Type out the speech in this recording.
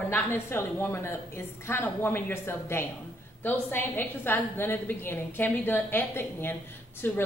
Not necessarily warming up, it's kind of warming yourself down. Those same exercises done at the beginning can be done at the end to